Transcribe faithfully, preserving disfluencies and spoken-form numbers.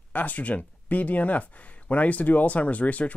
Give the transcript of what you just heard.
Estrogen, B D N F. When I used to do Alzheimer's research,